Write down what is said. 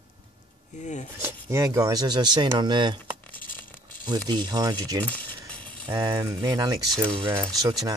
Yeah, guys, as I was saying on there with the hydrogen, me and Alex are sorting out.